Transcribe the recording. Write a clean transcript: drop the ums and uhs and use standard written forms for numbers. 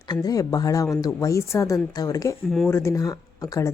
ಅಂದರೆ ಬಹಳ ಒಂದು ವಯಸ್ಸಾದಂಥವ್ರಿಗೆ 3 ದಿನ ಕಳೆದ.